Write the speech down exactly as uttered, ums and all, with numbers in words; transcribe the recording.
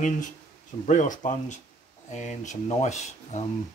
Onions, some brioche buns, and some nice um,